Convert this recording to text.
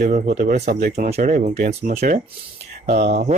Verb হতে পারে subject অনুসারে এবং টেন্স অনুসারে।